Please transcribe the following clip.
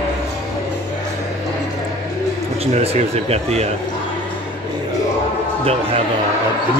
What you notice here is they've got the they'll have the